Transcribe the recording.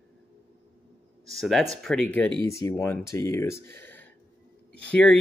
So that's a pretty good, easy one to use. Here